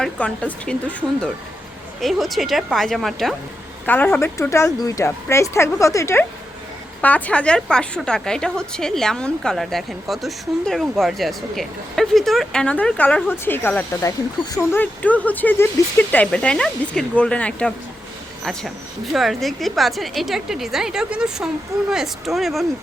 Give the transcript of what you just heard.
Contrast কিন্তু সুন্দর। এই হচ্ছে এটার পায়জামাটা। কালার হবে টোটাল দুইটা। প্রাইস থাকবে কত এটার? 5500 টাকা। এটা হচ্ছে লেমন কালার, দেখেন কত সুন্দর এবং গর্জাস। ওকে, এর ভিতর অ্যানাদার কালার হচ্ছে এই কালারটা, দেখেন খুব সুন্দর, একটু হচ্ছে যে বিস্কিট টাইপের, তাই না? বিস্কিট গোল্ডেন একটা। আচ্ছা ভিউয়ার্স, দেখতেই পাচ্ছেন এটা একটা ডিজাইন, এটাও কিন্তু সম্পূর্ণ স্টোন এবং